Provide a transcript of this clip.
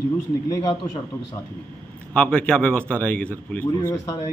जुलूस निकलेगा तो शर्तों के साथ ही निकलेगा। आपका क्या व्यवस्था रहेगी सर? पुलिस पूरी व्यवस्था रहेगी।